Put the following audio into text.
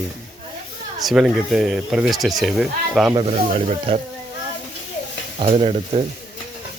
சிவலிங்கத்தை பிரதிஷ்டை செய்து ராமபிரான் வழிபட்டார். அதனடுத்து.